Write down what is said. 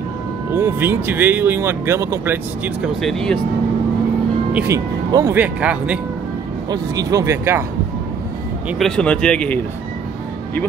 O 120 veio em uma gama completa de estilos, carrocerias. Enfim, vamos ver carro, né? Vamos fazer o seguinte, vamos ver carro. Impressionante, né, guerreiros? E